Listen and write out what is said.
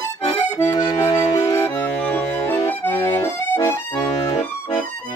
(no speech)